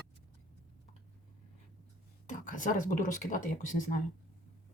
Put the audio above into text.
Так, а зараз буду розкидати якось, не знаю.